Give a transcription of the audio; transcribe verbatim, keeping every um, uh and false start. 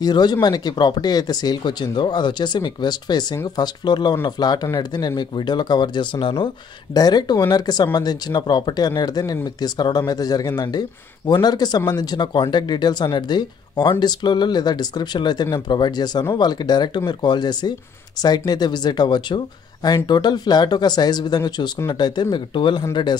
ఈరోజు మనకి ప్రాపర్టీ అయితే సేల్కి వచ్చిందో అది వచ్చేసి మీకు west facing first ఫ్లోర్లో ఉన్న ఫ్లాట్ అనేది నేను మీకు వీడియోలో కవర్ చేస్తున్నాను. డైరెక్ట్ ఓనర్కి సంబంధించిన ప్రాపర్టీ అనేది నేను మీకు తీసుకురావడం అయితే జరిగిందండి. ఓనర్కి సంబంధించిన కాంటాక్ట్ డీటెయిల్స్ అనేది ఆన్ డిస్ప్లేలో లేదా డిస్క్రిప్షన్లో అయితే నేను ప్రొవైడ్ చేశాను. వాళ్ళకి డైరెక్ట్ మీరు కాల్ చేసి సైట్ని అయితే విజిట్ అవ్వచ్చు. And total flat ఒక సైజ్ విధంగా చూసుకున్నట్టయితే మీకు ట్వెల్వ్ హండ్రెడ్.